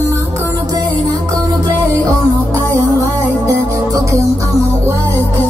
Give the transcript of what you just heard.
Not gonna play, not gonna play. Oh no, I ain't like that. Fuck him, I'm a wildcat.